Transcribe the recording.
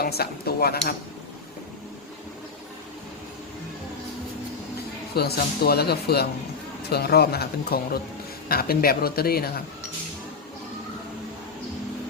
อง3ตัวนะครับ เฟือง3ตัวแล้วก็เฟืองรอบนะครับ เป็นของรถเป็นแบบโรตารี่นะครับ